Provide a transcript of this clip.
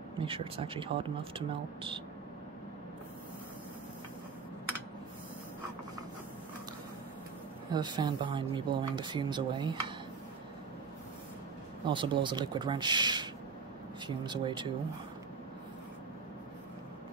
Make sure it's actually hot enough to melt. I have a fan behind me blowing the fumes away. Also blows the liquid wrench fumes away too.